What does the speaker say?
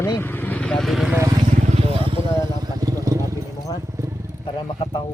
Ni, sabi nimo. So ako na lang paliton ang gabi nimo ha para makapahu.